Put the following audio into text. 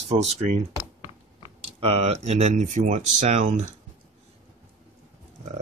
Full screen. And then if you want sound,